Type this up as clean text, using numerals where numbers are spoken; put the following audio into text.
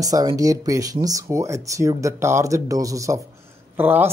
78 patients who achieved the target doses of RAS.